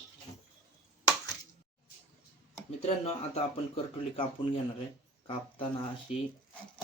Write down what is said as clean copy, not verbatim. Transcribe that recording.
मित्रांनो, आता आपण करटुली कापून घेणार आहे. कापताना अशी.